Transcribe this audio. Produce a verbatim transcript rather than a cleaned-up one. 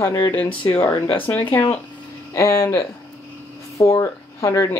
hundred into our investment account and four hundred